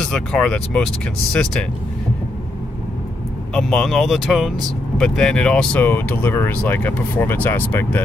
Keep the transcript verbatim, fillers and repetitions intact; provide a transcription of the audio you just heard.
Is the car that's most consistent among all the tones, but then it also delivers like a performance aspect that